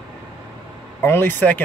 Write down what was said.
Only second.